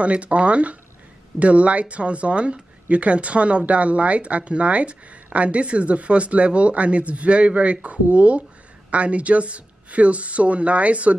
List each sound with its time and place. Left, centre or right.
0.0 s speech: right